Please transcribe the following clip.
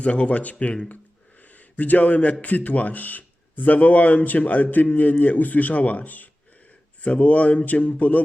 Zachować piękno. Widziałem, jak kwitłaś. Zawołałem cię, ale ty mnie nie usłyszałaś. Zawołałem cię ponownie.